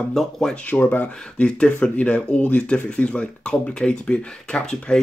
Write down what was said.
I'm not quite sure about these different, you know, all these different things like complicated, be it CapturePay,